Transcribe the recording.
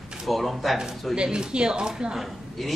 For a long time. So That we hear of lah. Ini.